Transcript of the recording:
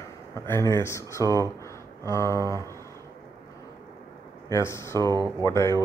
Anyways, so yes, so what I